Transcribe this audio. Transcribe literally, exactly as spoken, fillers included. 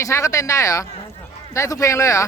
ช้าก็เต้นได้เหรอ ได้ทุกเพลงเลยเหรอ?